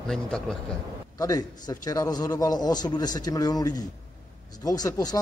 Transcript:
Není tak lehké. Tady se včera rozhodovalo o osudu 10 milionů lidí. Z 200 poslanců.